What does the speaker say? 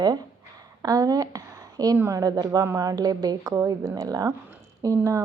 ಆದರೆ ಏನು ಮಾಡೋದಲ್ವ, ಮಾಡಲೇಬೇಕು ಇದನ್ನೆಲ್ಲ. ಇನ್ನು.